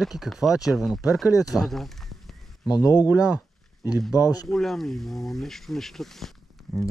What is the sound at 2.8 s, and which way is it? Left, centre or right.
Speech, centre.